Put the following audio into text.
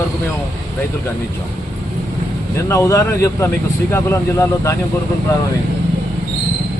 వరకు మేము రైతులకు అందించాం. నిన్న ఉదాహరణ చెప్తా మీకు, శ్రీకాకుళం జిల్లాలో ధాన్యం కొనుగోలు ప్రారంభమైంది.